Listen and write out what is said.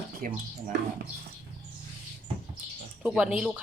เค็มแค่นั้นอะ ทุกวันนี้ลูก